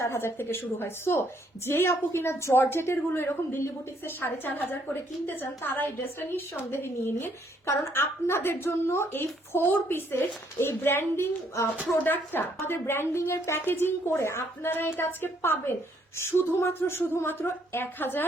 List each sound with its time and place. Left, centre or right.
0.0 s a woman's voice: left